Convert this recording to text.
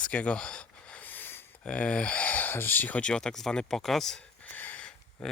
Jeśli chodzi o tak zwany pokaz.